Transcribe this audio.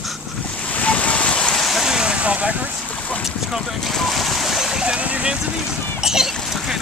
That's when you want to crawl backwards. Let's crawl backwards. Get down on your hands and knees. Okay.